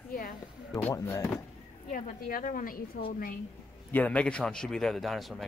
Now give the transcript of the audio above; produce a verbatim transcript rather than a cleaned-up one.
Yeah. Been wanting that. Yeah, but the other one that you told me. Yeah, the Megatron should be there, the dinosaur Megatron.